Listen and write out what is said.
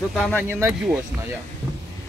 Что-то она ненадежная.